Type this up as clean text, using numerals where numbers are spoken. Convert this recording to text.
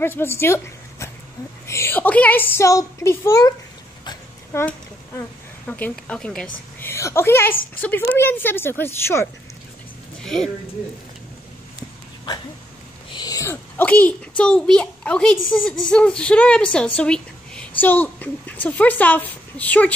We're supposed to do. Okay, guys. So before, huh? Okay, guys. Okay, guys. So before we end this episode, because it's short. Okay, so this is a shorter episode. So first off, short.